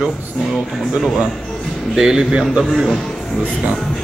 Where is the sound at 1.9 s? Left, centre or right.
Centre.